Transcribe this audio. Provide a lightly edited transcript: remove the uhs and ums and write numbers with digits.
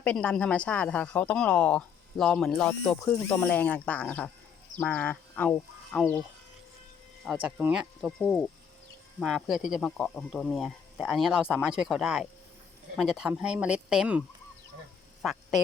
เป็นตามธรรมชาติค่ะเขาต้องรอเหมือนรอตัวผึ้งตัวแมลงต่างๆอะค่ะ มาเอาจากตรงเนี้ยตัวผู้ มาเพื่อที่จะมาเกาะตรงตัวเมีย แต่อันนี้เราสามารถช่วยเขาได้ มันจะทำให้เมล็ดเต็ม ฝักเต็ม